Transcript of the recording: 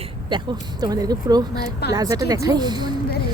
দেখো, তোমাদেরকে পুরো প্লাজাটা দেখাই।